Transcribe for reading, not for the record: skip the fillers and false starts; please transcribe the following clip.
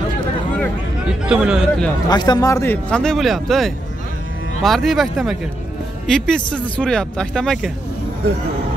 7 million aytilyapti. Aktam Mardiyev qanday bo'lyapti, ey? Mardiyev Aktam aka. Ipis sizni so'rayapti, Aktam aka.